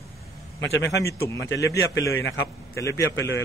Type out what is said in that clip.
มันจะไม่ค่อยมีตุ่มมันจะเรียบๆไปเลยนะครับ จะเรียบๆไปเลย